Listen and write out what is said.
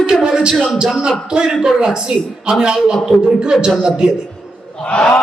বলেছিলাম জান্নাত তৈরি করে রাখছি, আমি আল্লাহ তোদেরকেও জান্নাত দিয়ে দিব।